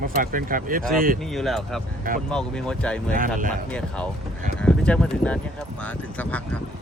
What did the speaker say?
มาฝากแฟนคลับ FC มีอยู่แล้วครับ ครับ คนเมาก็มีหัวใจเมื่อย นั่นแหละ คักมักเมียเขา พี่แจ็คมาถึงนานยังครับ มาถึงสักพักครับ